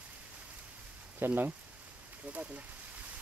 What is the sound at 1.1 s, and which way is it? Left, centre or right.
Speech, right.